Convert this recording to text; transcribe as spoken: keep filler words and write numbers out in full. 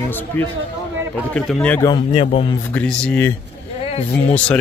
Спит под открытым небом, небом, в грязи, в мусоре.